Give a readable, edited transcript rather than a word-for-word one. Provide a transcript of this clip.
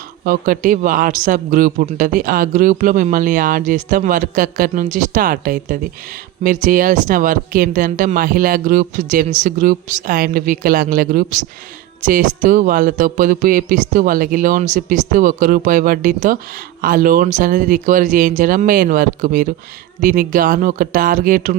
ఒకటి WhatsApp group ఉంటుంది. ఆ గ్రూప్లో మిమ్మల్ని యాడ్ చేస్తాం. వర్క్ అక్కడి నుంచి స్టార్ట్ అవుతుంది. మీరు చేయాల్సిన వర్క్ ఏంటంటే మహిళా groups, gents groups and వికలాంగుల గ్రూప్స్ చేస్తూ, వాళ్ళతో పొదుపు చేపిస్తూ, వాళ్ళకి లోన్స్ ఇప్పిస్తూ, 1 రూపాయి వడ్డీతో ఆ లోన్స్ అనేది రికవరీ చేయించడం మెయిన్ వర్క్. మీరు దీనికి గాను ఒక టార్గెట్.